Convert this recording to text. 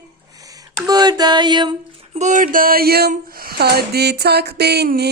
Buradayım, buradayım. Hadi tak beni.